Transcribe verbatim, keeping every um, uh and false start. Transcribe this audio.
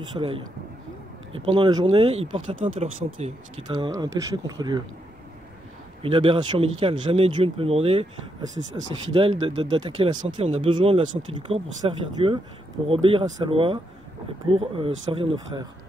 Du soleil. Et pendant la journée, ils portent atteinte à leur santé, ce qui est un, un péché contre Dieu. Une aberration médicale. Jamais Dieu ne peut demander à ses, à ses fidèles d'attaquer la santé. On a besoin de la santé du corps pour servir Dieu, pour obéir à sa loi et pour euh, servir nos frères.